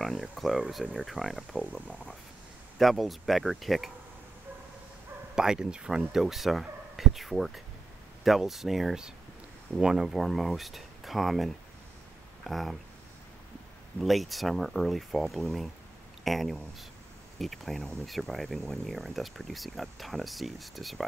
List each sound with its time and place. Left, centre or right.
0.0 s speech: centre
1.7 s speech: left
2.8 s speech: centre
5.3 s speech: centre
14.0 s speech: centre